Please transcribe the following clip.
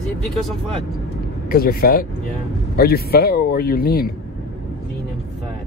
Is it because I'm fat? Because you're fat? Yeah. Are you fat or are you lean? Lean and fat.